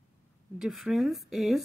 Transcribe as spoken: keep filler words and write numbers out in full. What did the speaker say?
Difference is.